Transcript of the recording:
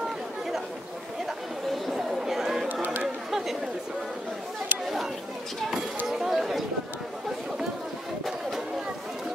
やだ。やだ。やだ。違う。